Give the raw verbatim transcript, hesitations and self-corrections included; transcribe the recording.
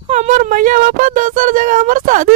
हमर मैया बापा दोसर जगह हमर शादी।